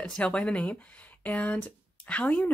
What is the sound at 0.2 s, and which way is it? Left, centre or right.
Speech, centre.